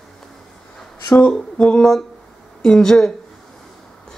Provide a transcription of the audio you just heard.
Şu bulunan ince.